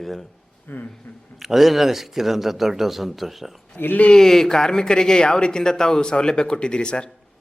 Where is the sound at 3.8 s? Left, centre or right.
Left.